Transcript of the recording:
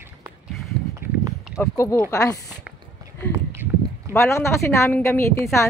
Off ko bukas. Balak na kasi namin gamitin sana.